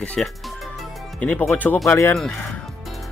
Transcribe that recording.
Guys ya. Ini pokok cukup kalian.